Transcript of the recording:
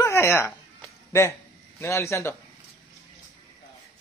हाया। दे नों आलिसान दं।